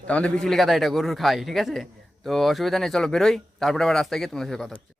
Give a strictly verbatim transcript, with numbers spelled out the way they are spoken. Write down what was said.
তো আমাদের বিচুলি কাদা এটা গরুর খাই, ঠিক আছে? তো অসুবিধা নেই, চলো বেরোই, তারপরে আবার রাস্তায় গিয়ে তোমাদের সাথে কথা হচ্ছে।